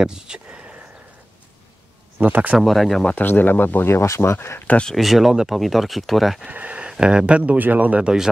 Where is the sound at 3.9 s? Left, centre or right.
Left.